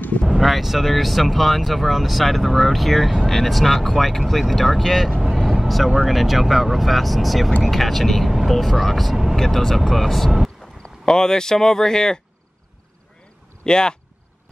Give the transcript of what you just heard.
All right, so there's some ponds over on the side of the road here, and it's not quite completely dark yet. So we're gonna jump out real fast and see if we can catch any bullfrogs. Get those up close. Oh, there's some over here. Yeah.